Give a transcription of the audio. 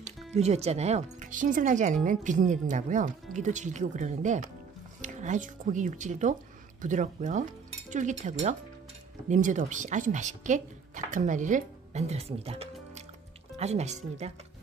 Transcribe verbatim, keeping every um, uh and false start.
요리였잖아요. 신선하지 않으면 비린내도 나고요. 고기도 질기고 그러는데 아주 고기 육질도 부드럽고요. 쫄깃하고요. 냄새도 없이 아주 맛있게 닭 한 마리를 만들었습니다. 아주 맛있습니다.